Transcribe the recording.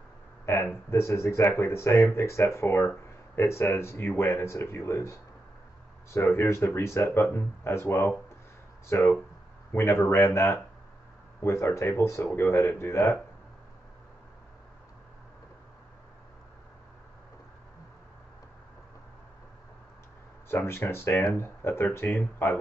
And this is exactly the same, except for it says you win instead of you lose. So here's the reset button as well. So we never ran that with our table, so we'll go ahead and do that. So I'm just going to stand at 13. I